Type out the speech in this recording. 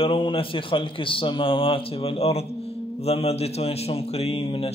Fi khalqi samawati wal ard, dhe meditojnë shumë krijimin e.